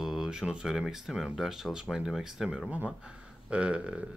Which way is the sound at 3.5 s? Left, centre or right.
Centre.